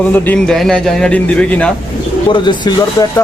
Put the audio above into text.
পর্যন্ত ডিম দেয় নাই, জানি না ডিম দিবে কিনা। পরে যে সিলভার পেয়ারটা।